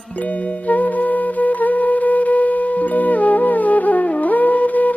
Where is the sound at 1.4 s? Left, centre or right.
Left.